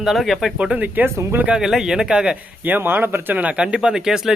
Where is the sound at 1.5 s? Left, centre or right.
Centre.